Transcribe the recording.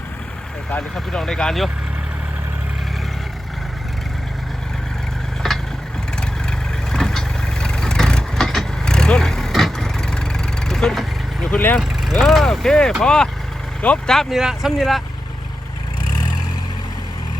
ได้การอยู่ครับพี่น้องได้การอยู่ ขึ้น ขึ้นอยู่ขึ้นแล้วเออโอเคพอ จบจับนี่ละซ้ำนี่ละ